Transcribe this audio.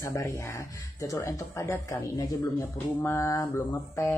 Sabar ya, jadwal entok padat kali ini aja belum nyapu rumah, belum ngepel.